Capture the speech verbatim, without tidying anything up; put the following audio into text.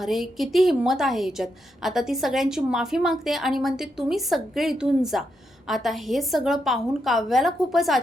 अरे, किती हिंमत आहे हिच्यात. आता ती सगळ्यांची माफी मागते आणि म्हणते, तुम्ही सगळे इथून जा. आता हे सगळं पाहून काव्याला खूपच.